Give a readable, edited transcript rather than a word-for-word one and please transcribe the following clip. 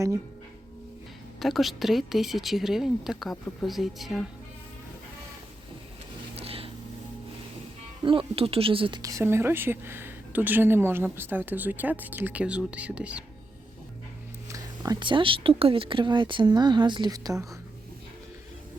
Також 3000 гривень така пропозиція. Ну, тут уже за такі самі гроші, тут вже не можна поставити взуття, це тільки взутися десь. А ця штука відкривається на газліфтах.